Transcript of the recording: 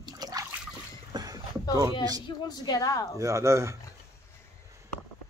Oh yeah, he wants to get out. Yeah, I know.